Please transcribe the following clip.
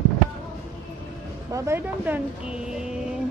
Bye-bye, Don Donki.